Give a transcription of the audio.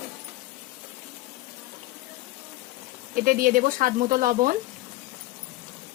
এতে দিয়ে দেব স্বাদ মতো লবণ।